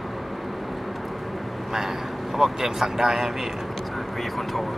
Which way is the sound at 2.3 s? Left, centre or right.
Centre.